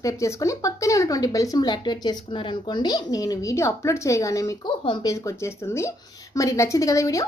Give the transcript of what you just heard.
Subscribe చేసుకుని పక్కనే ఉన్నటువంటి bell symbol activate చేసుకున్నారనుకోండి, నేను వీడియో అప్లోడ్ చేయగానే మీకు హోమ్ పేజ్కి వచ్చేస్తుంది. మరి నచ్చింది కదా వీడియో.